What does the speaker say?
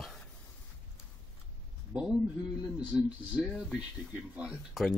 Baumhöhlen sind sehr wichtig im Wald.